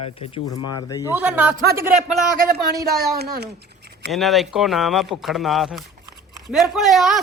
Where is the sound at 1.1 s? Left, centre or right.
Centre.